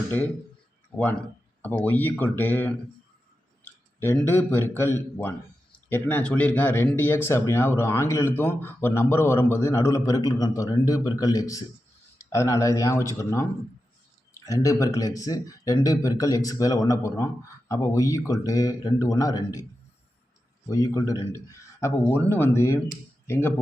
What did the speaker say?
1. அப்போ Y equal to 2 பெருக்கல் 1. ஏற்கனவே நான் சொல்லியிருக்கேன், ரெண்டு எக்ஸ் அப்படின்னா ஒரு ஆங்கில எழுத்தும் ஒரு நம்பரும் வரும்போது நடுவில் பெருக்கல் இருக்கணும், ரெண்டு பெருக்கல் எக்ஸு. அதனால் இது ஏன் வச்சுக்கணும்? ரெண்டு பெருக்கல் எக்ஸு, ரெண்டு பெருக்கல் எக்ஸ் பதிலாக ஒன்றை போடுறோம். அப்போ Y equal to ரெண்டு ஒன்றா ரெண்டு, Y equal to ரெண்டு. அப்போ ஒன்று வந்து எங்கே?